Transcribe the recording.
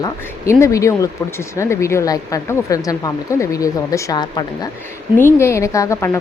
இந்த வீடியோ உங்களுக்கு பிடிச்சிச்சுன்னா இந்த வீடியோ லைக் பண்ணிட்டு உங்கள் ஃப்ரெண்ட்ஸ் அண்ட் ஃபேமிலிக்கும் இந்த வீடியோஸை வந்து ஷேர் பண்ணுங்கள். நீங்கள் எனக்காக பண்ண.